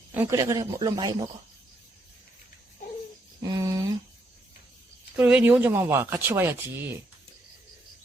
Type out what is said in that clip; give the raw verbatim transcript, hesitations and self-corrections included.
응, 그래, 그래. 얼른 많이 먹어. 음. 그래, 왜 니 혼자만 와? 같이 와야지.